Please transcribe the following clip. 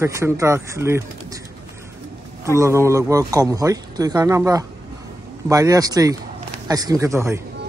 ইনফেকশনটা actually তুলনামূলকভাবে কম হয়, তো এই কারণে আমরা বাইরে আসলেই আইসক্রিম খেতে হয়।